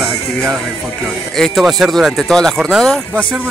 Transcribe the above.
Las actividades del folclore. ¿Esto va a ser durante toda la jornada? Va a ser